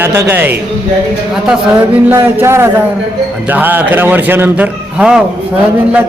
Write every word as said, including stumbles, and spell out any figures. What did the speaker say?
आता काय आहे? आता सोयाबीनला चार हजार. दहा अकरा वर्षानंतर? हो, सोयाबीनला.